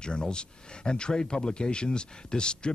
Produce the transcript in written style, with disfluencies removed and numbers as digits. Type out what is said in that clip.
Journals and trade publications distributed.